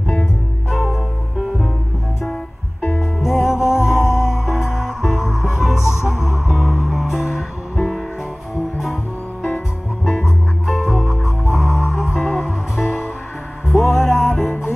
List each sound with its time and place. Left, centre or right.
0.7 s music: centre
3.0 s music: centre
6.6 s music: right
6.9 s music: centre
10.0 s music: centre